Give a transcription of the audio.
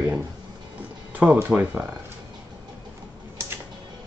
Again, 12 of 25.